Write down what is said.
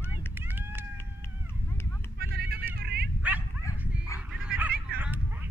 Cuando le toque correr, le toca 30.